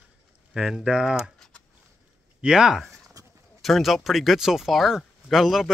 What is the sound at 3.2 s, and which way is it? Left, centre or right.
Clip-clop, right.